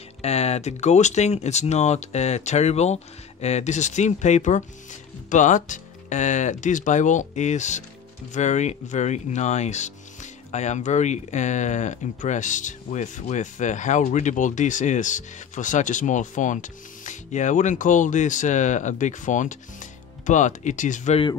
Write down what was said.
The ghosting, it's not terrible. This is thin paper, but this Bible is very, very nice. I am very impressed with how readable this is for such a small font. Yeah, I wouldn't call this a big font, but it is very